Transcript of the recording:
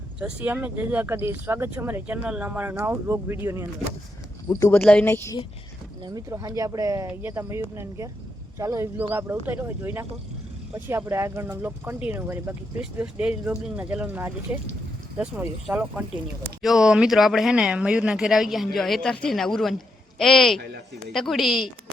જસી અમે જય દ્વારકાધીશ. સ્વાગત છે અમારી ચેનલના અમારા નવા વ્લોગ વિડીયોની અંદર. બુટ્ટું બદલાવી નાખી છે અને મિત્રો, સાંજે આપણે ગયા હતા મયુરને ઘેર. ચાલો, એ બ્લોગ આપણે ઉતાર્યો હોય, જોઈ નાખો. પછી આપણે આગળનો બ્લોગ કન્ટિન્યુ કરીએ. બાકી 30 દિવસ ડેલી બ્લોગિંગના ચેનલમાં આજે છે 10મો દિવસ. ચાલો, કન્ટિન્યુ કરીએ. જો મિત્રો, આપણે હે ને મયુરના ઘેર આવી ગયા. જો હેતરથી ને ઉરવન એ ટકુડી.